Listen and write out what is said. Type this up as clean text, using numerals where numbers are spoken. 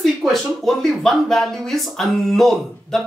Equation, only one value is unknown. That